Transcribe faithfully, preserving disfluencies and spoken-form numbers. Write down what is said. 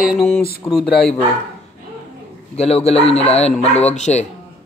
Nung screwdriver, galaw-galawin nila, ayan, maluwag siya eh.